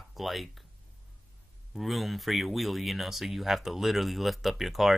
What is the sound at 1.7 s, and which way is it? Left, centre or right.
Speech, centre.